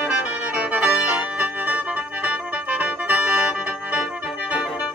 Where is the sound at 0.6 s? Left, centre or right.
Centre.